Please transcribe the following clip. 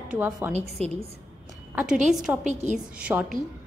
To our phonics series. Our today's topic is short E.